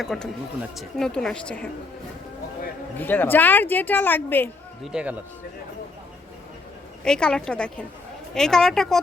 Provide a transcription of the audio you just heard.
Cotton. নতুন আসছে। নতুন আসছে, হ্যাঁ। দুইটা কালার। যার যেটা লাগবে। দুইটা কালার। এই কালারটা দেখেন, এই কালারটা কত?